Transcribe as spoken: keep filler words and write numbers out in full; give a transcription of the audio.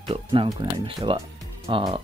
と長くなりましたが、あ。